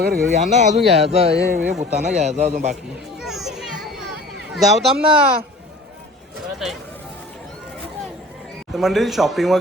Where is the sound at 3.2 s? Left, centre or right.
Centre.